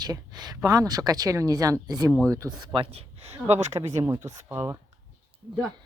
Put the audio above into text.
Погано, що качелю нельзя зимою тут спати. Бабушка б зимою тут спала. Да.